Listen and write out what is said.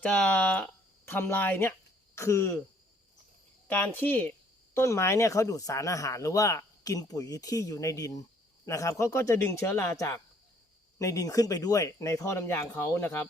จะทำลายเนี่ยคือ การที่ต้นไม้เนี่ยเขาดูดสารอาหารหรือว่ากินปุ๋ยที่อยู่ในดินนะครับเขาก็จะดึงเชื้อราจาก ในดินขึ้นไปด้วยในท่อน้ำยางเขานะครับ